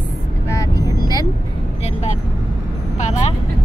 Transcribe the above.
Bad i hynmen, then bad para.